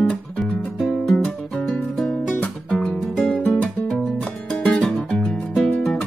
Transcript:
(no speech)